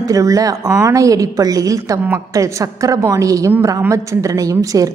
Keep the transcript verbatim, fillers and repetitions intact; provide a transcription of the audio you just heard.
உள்ள ஆனையடிப்பள்ளியில் தம் மக்கள் சக்கரபாணியையும் ராமச்சந்திரனையும் சேர்த்தார்.